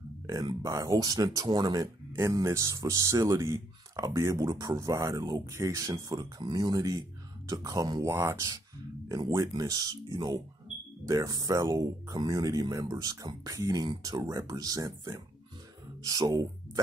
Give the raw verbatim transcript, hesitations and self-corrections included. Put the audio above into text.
And by hosting a tournament in this facility, I'll be able to provide a location for the community to come watch and witness, you know, their fellow community members competing to represent them. So.